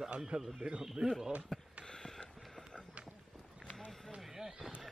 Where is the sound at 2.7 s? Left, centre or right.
Left.